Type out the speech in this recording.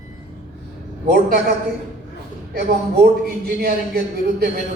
Vote ডাকাতি এবং vote ইঞ্জিনিয়ারিংয়ের বিরুদ্ধে।